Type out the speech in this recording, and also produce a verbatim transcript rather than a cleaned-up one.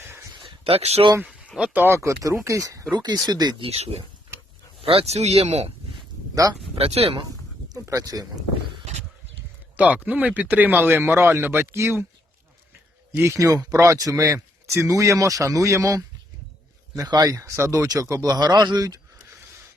Так що, отак от, руки, руки сюди дійшли. Працюємо. Да? Працюємо? Ну, працюємо. Так, ну ми підтримали морально батьків. Їхню працю ми цінуємо, шануємо. Нехай садочок облагоражують.